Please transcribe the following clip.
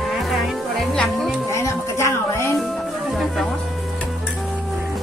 Enak makejang, orang.